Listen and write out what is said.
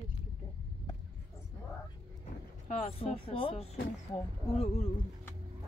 ها، صوفو، صوفو. اورو، اورو، اورو.